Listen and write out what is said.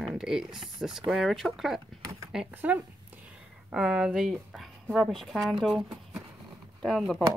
And it's the square of chocolate. Excellent. The rubbish candle down the bottom.